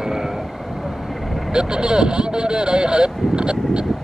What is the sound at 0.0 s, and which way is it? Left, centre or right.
Vehicle, centre.